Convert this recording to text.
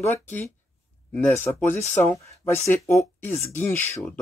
Aqui, nessa posição, vai ser o esguincho.